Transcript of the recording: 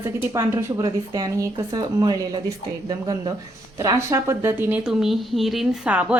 किती पांढरं शुभ्र दिसतंय आणि हे कसं मळलेलं दिसतंय एकदम गंध. तर अशा पद्धतीने तुम्ही ही रिन साबण.